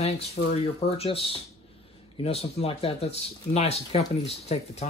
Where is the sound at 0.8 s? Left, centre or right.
Left.